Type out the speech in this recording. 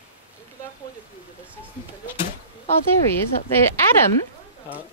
Oh, there he is up there. Adam!